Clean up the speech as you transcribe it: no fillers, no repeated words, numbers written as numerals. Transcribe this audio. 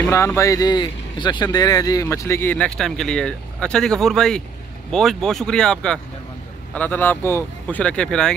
इमरान भाई जी इंस्ट्रक्शन दे रहे हैं जी मछली की नेक्स्ट टाइम के लिए। अच्छा जी गफूर भाई, बहुत बहुत शुक्रिया आपका, अल्लाह ताला आपको खुश रखे, फिर आएंगे।